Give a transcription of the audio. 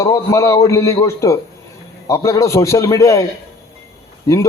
सर्वात मला आवडलेली गोष्ट, आपल्याकडे सोशल मीडिया आहे. इंदोर.